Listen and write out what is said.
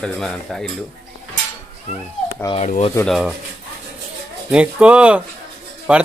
అంత ఇల్లు. వాడు పోతుడు నీకు.